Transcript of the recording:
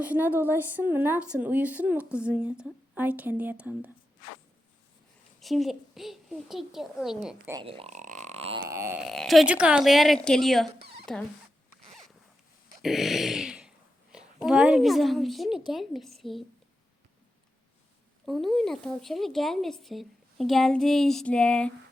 Boşuna dolaşsın mı? Ne yapsın? Uyusun mu kızın yatağı? Ay, kendi yatağında. Şimdi Çocuğu oynatalım. Çocuk ağlayarak geliyor. Tamam. Bari bize Oynatalım şimdi gelmesin. Onu oynatalım şimdi gelmesin. Geldi işte.